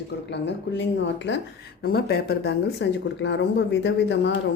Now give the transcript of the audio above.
கொடுக்கலாங்க. குல்லிங் ஆர்ட்டில் நம்ம paper bangle செஞ்சு கொடுக்கலாம். ரொம்ப விதவிதமாக.